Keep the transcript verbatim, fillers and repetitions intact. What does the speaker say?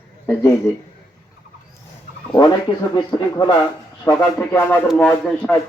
জি জি, অনেক কিছু বিশৃঙ্খলা সকাল থেকে আমাদের মুয়াজ্জিন সাহেব।